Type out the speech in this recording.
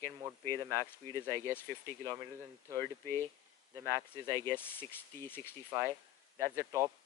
Mode pe the max speed is I guess 50 kilometers, and third pe the max is I guess 60, 65. That's the top.